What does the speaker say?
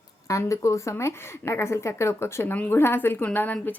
అందుకోసమే నాకు అసలుకి అక్కడ ఒక్క క్షణం కూడా అసలుకి ఉండాలనిపించలేదు.